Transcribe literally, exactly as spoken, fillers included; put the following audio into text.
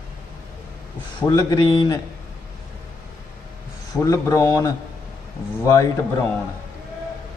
Full green, full brown, white brown.